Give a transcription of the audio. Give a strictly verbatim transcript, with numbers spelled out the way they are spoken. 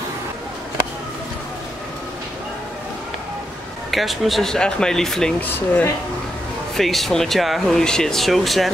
Kerstmis is echt mijn lievelingsfeest uh, van het jaar. Holy shit, zo gezellig.